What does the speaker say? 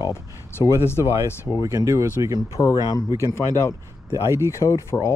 So with this device, what we can do is we can program, we can find out the ID code for all